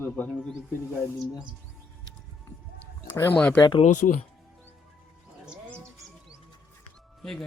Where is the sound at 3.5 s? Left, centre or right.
Left.